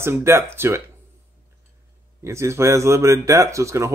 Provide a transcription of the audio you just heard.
Some depth to it. You can see this plate has a little bit of depth, so it's going to